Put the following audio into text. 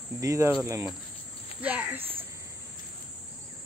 These are the lemon. Yes.